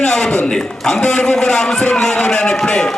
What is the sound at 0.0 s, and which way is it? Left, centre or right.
A man's voice, centre.